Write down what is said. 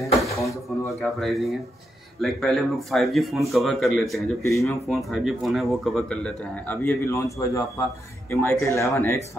कौन सा फ़ोन होगा, क्या प्राइसिंग है। लाइक पहले हम लोग 5G phone cover कर लेते हैं, जो premium phone 5G phone है वो कवर कर लेते हैं। अभी अभी लॉन्च हुआ जो आपका MI का 11X।